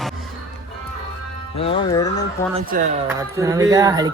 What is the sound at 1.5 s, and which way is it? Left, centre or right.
Speech, centre.